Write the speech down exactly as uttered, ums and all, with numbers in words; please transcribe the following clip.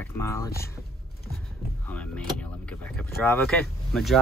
Mileage. I'm in manual. Let me go back up to drive. Okay, I'm gonna drive.